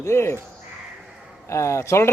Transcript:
சொல்ற.